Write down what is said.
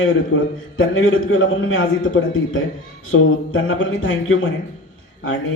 विरोध करत, त्यांनी विरोध केला म्हणून मी आज इथंपर्यंत इथं आहे. सो त्यांना पण मी thank you म्हणेन. आणि.